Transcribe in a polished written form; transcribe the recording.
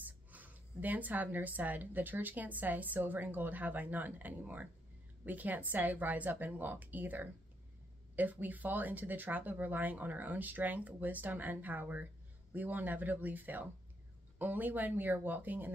Vance Havner said, "The church can't say, silver and gold have I none anymore. We can't say, rise up and walk either. If we fall into the trap of relying on our own strength, wisdom, and power, we will inevitably fail. Only when we are walking in